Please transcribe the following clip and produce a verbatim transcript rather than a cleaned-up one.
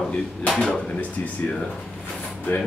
A bit of anesthesia, then.